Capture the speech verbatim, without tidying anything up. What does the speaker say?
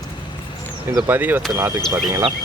இந்த பதிய வச்ச நாற்றுக்கு பார்த்தீங்கன்னா.